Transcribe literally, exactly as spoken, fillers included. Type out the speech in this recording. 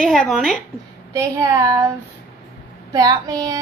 They have on it? They have Batman.